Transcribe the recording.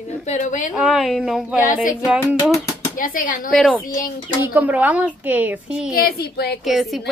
Pero bueno. Ay, no, Padre Santo. Ya se ganó el 100. Y comprobamos que sí. Que sí puede cocinar. Que sí.